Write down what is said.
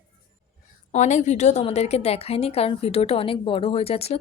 অনেক ভিডিও তোমাদেরকে দেখাইনি, কারণ ভিডিওটা অনেক বড় হয়ে যাচ্ছিলো।